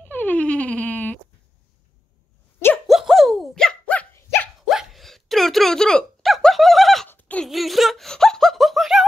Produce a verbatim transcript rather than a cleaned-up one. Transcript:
Yeah, woohoo! Yeah, yeah, yeah, through, through, through.